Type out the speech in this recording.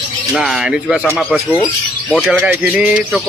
Nah, ini juga sama bosku. Model kayak gini cukup.